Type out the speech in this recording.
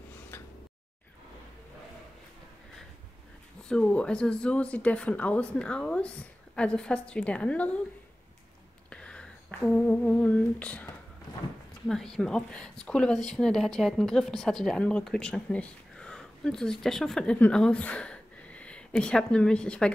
So, also so sieht der von außen aus. Also fast wie der andere. Und das mache ich ihm auf. Das Coole, was ich finde, der hat hier halt einen Griff. Das hatte der andere Kühlschrank nicht. Und so sieht der schon von innen aus. Ich habe nämlich, ich war